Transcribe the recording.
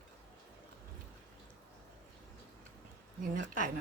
นี่เนื้อไก่นะ